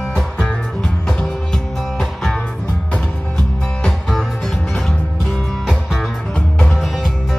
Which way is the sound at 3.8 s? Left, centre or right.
Centre.